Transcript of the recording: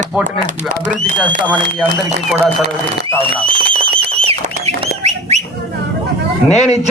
ఎయిర్పోర్ట్ని అభివృద్ధి చేస్తామని మీ అందరికీ కూడా సెలవు ఇస్తా ఉన్నా. నేను.